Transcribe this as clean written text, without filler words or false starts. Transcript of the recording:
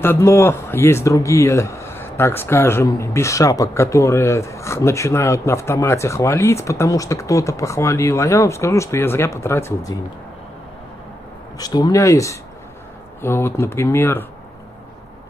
Одно, есть другие, так скажем, без шапок, которые начинают на автомате хвалить, потому что кто-то похвалил. А я вам скажу, что я зря потратил деньги. Что у меня есть, вот, например,